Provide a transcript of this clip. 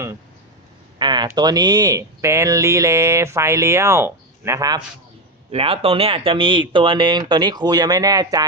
ตัวนี้เป็นรีเลย์ไฟเลี้ยวนะครับ แล้วตรงเนี้ยจะมีอีกตัวหนึ่งตัวนี้ครูยังไม่แน่ใจ